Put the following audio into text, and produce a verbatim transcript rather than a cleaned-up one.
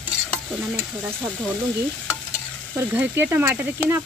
इसको ना मैं थोड़ा सा धो लूँगी। और घर के टमाटर की ना।